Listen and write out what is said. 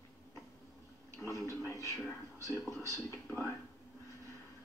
I wanted to make sure I was able to say goodbye.